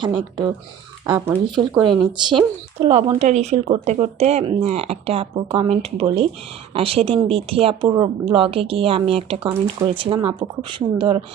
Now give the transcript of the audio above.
এখানে একটু রিফিল করে নিচ্ছি। তো লবণটা রিফিল করতে করতে একটা আপুর কমেন্ট বলি। সেদিন বিথি আপুর ব্লগে গিয়ে আমি একটা কমেন্ট করেছিলাম, আপু খুব সুন্দর।